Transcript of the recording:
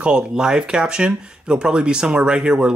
Called LiveCaption. It'll probably be somewhere right here where